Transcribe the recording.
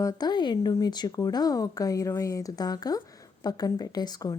తర్వాత ఎండుమిర్చి కూడా ఒక 25 దాకా పక్కన పెట్టేసుకోండి.